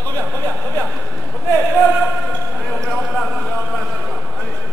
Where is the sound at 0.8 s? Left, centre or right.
Centre.